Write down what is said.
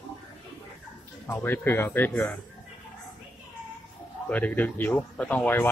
เอาไว้เผื่อ ดึกๆหิวก็ต้องไวๆ